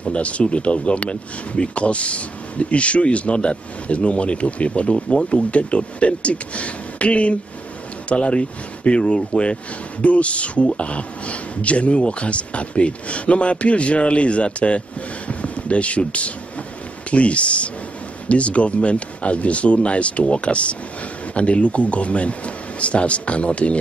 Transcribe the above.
Understood with our government, because the issue is not that there's no money to pay, but we want to get authentic, clean salary payroll where those who are genuine workers are paid. Now, my appeal generally is that they should please, this government has been so nice to workers, and the local government staffs are not any.